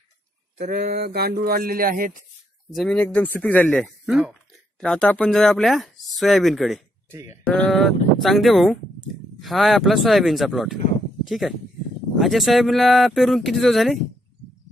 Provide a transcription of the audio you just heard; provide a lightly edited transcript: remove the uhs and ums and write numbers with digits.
तर गांडूळ वाढलेले आहेत, जमीन एकदम सुपीक झालेली आहे. तर आता आपण जाऊया आपल्या सोयाबीनकडे. ठीक आहे. तर चांगदे भाऊ, हा आहे आपला सोयाबीनचा प्लॉट. ठीक आहे. आज या सोयाबीनला पेरून किती दिवस झाले?